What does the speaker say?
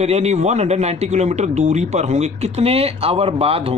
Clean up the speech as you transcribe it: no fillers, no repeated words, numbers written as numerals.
यानी 190 किलोमीटर दूरी पर होंगे। कितने आवर बाद होंगे?